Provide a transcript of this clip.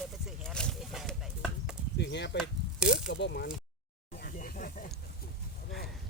ไปซื้อแหอะไรไป ซื้อแหไปตึกก็บ่มัน